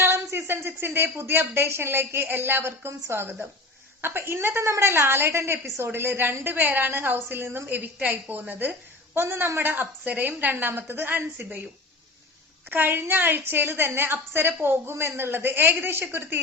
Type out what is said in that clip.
Malayalam season 6ന്റെ പുതിയ അപ്ഡേഷനിലേക്ക് എല്ലാവർക്കും സ്വാഗതം. അപ്പൊ ഇന്നത്തെ നമ്മുടെ ലാലേട്ടന്റെ എപ്പിസോഡിൽ രണ്ടുപേരാണ് ഹൗസിൽ നിന്നും എവിക്റ്റ് ആയി പോകുന്നത്. ഒന്ന് നമ്മുടെ അപ്സരയും രണ്ടാമത്തത് അൻസിബയും. കഴിഞ്ഞ ആഴ്ചയിൽ തന്നെ അപ്സര പോകുമെന്നുള്ളത് ഏകദേശം ഒരു